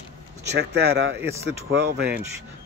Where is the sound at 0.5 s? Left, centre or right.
Right.